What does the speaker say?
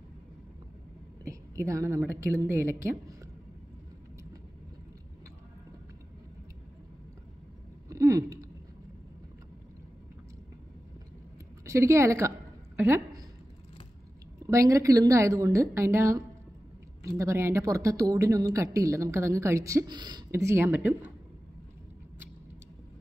ഇതാണ് നമ്മുടെ കിളുന്ത ഏലക്ക. ശരിക്കും ഏലക്ക, പക്ഷേ ഭയങ്കര കിളുന്തായതുകൊണ്ട് അതിന്റെ ആ എന്താ പറയുക, അതിന്റെ പുറത്തെ തോടിനൊന്നും കട്ടിയില്ല. നമുക്കതങ്ങ് കഴിച്ച് ഇത് ചെയ്യാൻ പറ്റും.